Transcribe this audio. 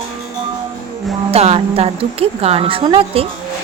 তার দাদুকে গান শোনাতে।